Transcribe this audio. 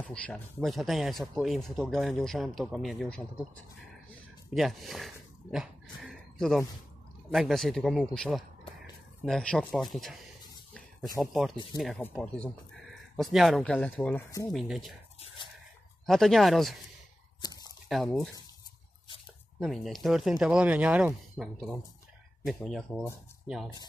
Fussál. Vagy ha te nyersz, akkor én futok, de olyan gyorsan nem tudok, amilyen gyorsan te tudsz. Ugye? Ja. Tudom. Megbeszéltük a mókussal a sakkpartit. Vagy habpartit. Minek habpartizunk? Azt nyáron kellett volna. De mindegy. Hát a nyár az elmúlt. Na mindegy. Történt-e valami a nyáron? Nem tudom. Mit mondjak róla? Nyár.